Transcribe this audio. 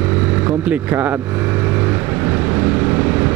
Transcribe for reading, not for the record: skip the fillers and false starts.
Complicado.